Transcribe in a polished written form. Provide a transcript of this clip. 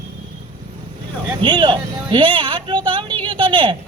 લીલો. લે, આટલું તો આવડી ગયું તને.